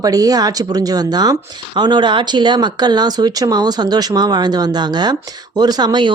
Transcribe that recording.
படியே ஆட்சி புரிஞ்சு வந்தான். அவனோட ஆட்சியில் மக்கள்லாம் சுபிட்சமாகவும் சந்தோஷமாகவும் வாழ்ந்து வந்தாங்க. ஒரு சமயம்.